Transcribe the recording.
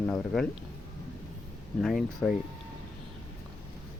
அவர்கள் 95.